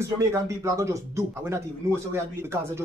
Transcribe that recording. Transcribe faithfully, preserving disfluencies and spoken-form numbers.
Jamaican people are gonna just do, and we not even know so we are doing it because they just